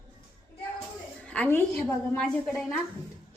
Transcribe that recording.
आणि हे बघा, माझ्याकडे ना.